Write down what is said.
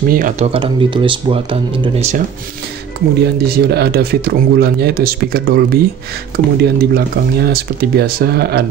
Atau kadang ditulis buatan Indonesia. Kemudian di sini ada fitur unggulannya, itu speaker Dolby. Kemudian di belakangnya seperti biasa.